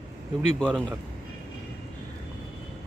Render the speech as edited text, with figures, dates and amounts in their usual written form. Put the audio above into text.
எப்படி பாருங்கள்.